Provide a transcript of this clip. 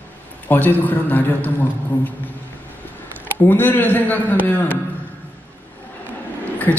어제도 그런 날이었던 것 같고 오늘을 생각하면 그.